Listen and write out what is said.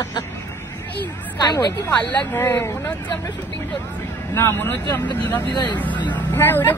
এই স্কাইটা কি ভালো লাগছে, মনে হচ্ছে আমরা শুটিং করছি। না, মনে হচ্ছে আমরা দীঘা ফিঘা এসেছি। হ্যাঁ, ওইরকম।